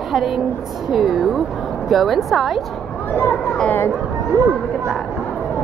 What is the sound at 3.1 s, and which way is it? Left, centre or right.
Speech, left.